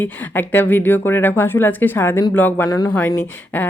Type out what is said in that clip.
একটা ভিডিও করে রাখো। আসলে আজকে সারাদিন ব্লগ বানানো হয়নি।